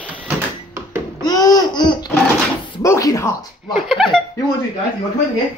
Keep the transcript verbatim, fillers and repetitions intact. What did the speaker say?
Mm-mm. Smoking hot! Right, okay. You want to do, guys? You want to come over here?